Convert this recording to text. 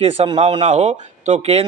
की संभावना हो तो केंद्र।